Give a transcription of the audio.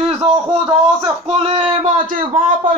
خدا سي ښکلې ما چې ما په.